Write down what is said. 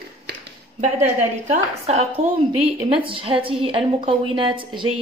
بعد ذلك سأقوم بمزج هذه المكونات جيدا.